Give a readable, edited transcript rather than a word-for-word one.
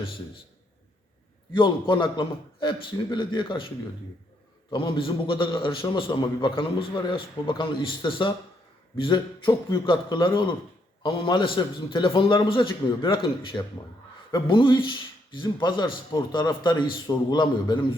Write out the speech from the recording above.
Yol, konaklama hepsini belediye karşılıyor diyor. Tamam, bizim bu kadar karşılamasın ama bir bakanımız var ya, Spor Bakanlığı istese bize çok büyük katkıları olur. Ama maalesef bizim telefonlarımıza çıkmıyor. Bırakın iş yapmayı. Ve bunu hiç bizim Pazarspor taraftarı hiç sorgulamıyor. Benim